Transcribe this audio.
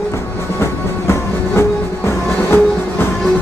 (no speech)